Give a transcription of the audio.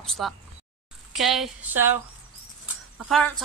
That. Okay, so my parents